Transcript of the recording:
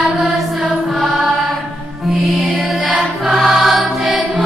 So far, field and fountain.